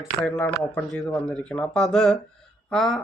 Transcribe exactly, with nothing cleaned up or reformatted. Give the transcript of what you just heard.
സൈഡിലാണ് ഓപ്പൺ ചെയ്ത് വന്നിരിക്കുന്നത്. അപ്പോൾ അത് ആ.